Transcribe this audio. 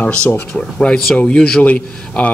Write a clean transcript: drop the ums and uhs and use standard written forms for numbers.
Our software, right? So usually